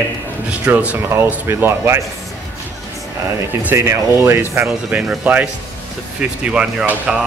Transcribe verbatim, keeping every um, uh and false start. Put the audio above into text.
Just drilled some holes to be lightweight. Um, you can see now all these panels have been replaced. It's a fifty-one year old car.